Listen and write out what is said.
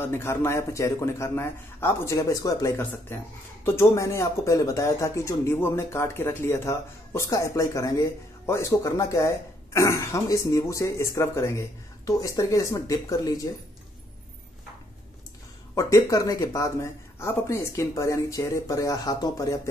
निखारना है, अपने चेहरे को निखारना है, आप उस जगह पर इसको अप्लाई कर सकते हैं। तो जो मैंने आपको पहले बताया था कि जो नींबू हमने काट के रख लिया था उसका अप्लाई करेंगे। और इसको करना क्या है, हम इस नींबू से स्क्रब करेंगे। तो इस तरीके से इसमें डिप कर लीजिए और डिप करने के बाद में आप अपने स्किन पर यानी चेहरे पर या हाथों पर या